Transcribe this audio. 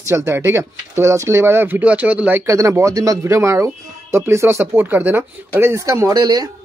चलता है, ठीक है। तो आज के लिए वीडियो अच्छा लगा तो लाइक कर देना, बहुत दिन बाद वीडियो बना रहा हूँ तो प्लीज़ थोड़ा सपोर्ट कर देना। और इसका मॉडल है।